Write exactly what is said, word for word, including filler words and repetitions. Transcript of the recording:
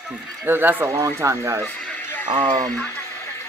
That's a long time, guys. Um.